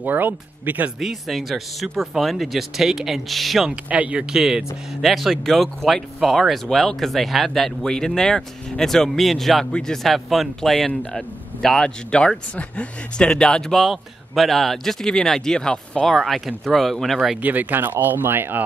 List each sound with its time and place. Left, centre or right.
0.0 s speech: right
0.9 s speech: centre
3.9 s speech: right
4.3 s speech: centre
5.0 s speech: centre
9.7 s speech: centre
10.0 s speech: centre
13.8 s speech: centre
17.4 s speech: right